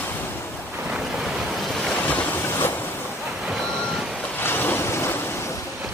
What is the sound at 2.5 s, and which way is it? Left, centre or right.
Ocean, left.